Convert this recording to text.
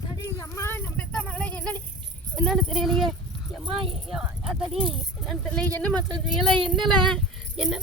அடி அம்மா, நம்ம பெத்த மகளே, என்னடி என்னன்னு தெரியலையே. அம்மா, தடி என்னன்னு தெரியல. என்னம்மா செஞ்சீங்களா? என்னல என்ன?